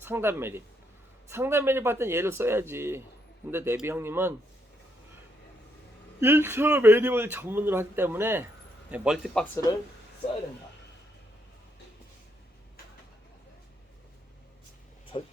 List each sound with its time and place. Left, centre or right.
0.0 s speech: centre
6.1 s a man's voice: centre
15.1 s speech: centre